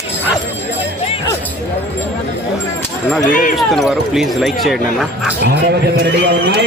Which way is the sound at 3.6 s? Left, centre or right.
Centre.